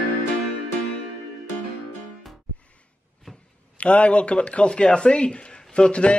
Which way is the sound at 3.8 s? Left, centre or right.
Left.